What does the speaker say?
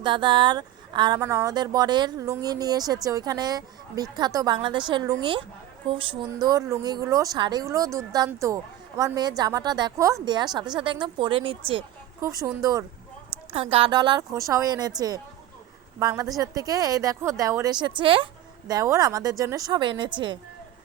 দাদার আর আমার ননদের বরের লুঙ্গি নিয়ে এসেছে। ওইখানে বিখ্যাত বাংলাদেশের লুঙ্গি, খুব সুন্দর লুঙ্গিগুলো, শাড়িগুলো দুর্দান্ত। আমার মেয়ের জামাটা দেখো, দেওয়ার সাথে সাথে একদম পরে নিচ্ছে, খুব সুন্দর। আর গা ডলার খোসাও এনেছে বাংলাদেশের থেকে। এই দেখো দেওর এসেছে, দেওর আমাদের জন্য সব এনেছে।